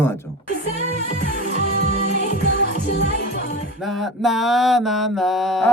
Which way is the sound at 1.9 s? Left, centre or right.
Left.